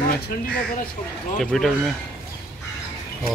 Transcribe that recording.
में, कैपिटल में।